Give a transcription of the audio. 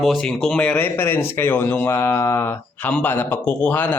Bossing, kung may reference kayo nung hamba na pagkukuhanan.